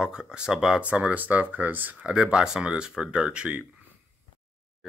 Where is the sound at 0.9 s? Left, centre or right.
Right.